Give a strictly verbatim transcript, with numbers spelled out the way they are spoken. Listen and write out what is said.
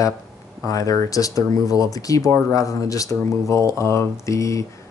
Either just the removal of the keyboard rather than just the removal of the